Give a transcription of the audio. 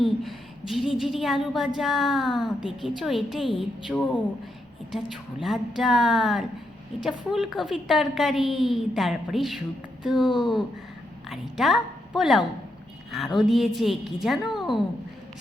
ঝিরি ঝিরি আলু ভাজা, দেখেছো? এটা এঁচোড়, এটা ছোলার ডাল, এটা ফুলকপির তরকারি, তারপরে শুক্তো, আর এটা পোলাও। আরও দিয়েছে কি জানো?